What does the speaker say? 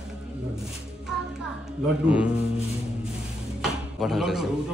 Laddu. पठाउँदैछ।